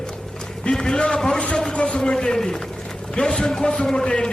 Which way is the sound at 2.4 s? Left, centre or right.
Centre.